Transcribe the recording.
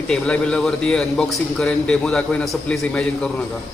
टेबला बिबलावरती अनबॉक्सिंग करेन, डेमो दाखवेन असं प्लीज इमॅजिन करू नका.